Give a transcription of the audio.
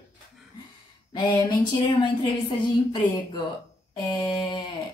Mentir em uma entrevista de emprego.